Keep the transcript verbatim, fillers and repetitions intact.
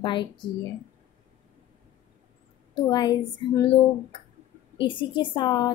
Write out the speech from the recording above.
Bye की है। तो गाइज़ हम लोग इसी के साथ।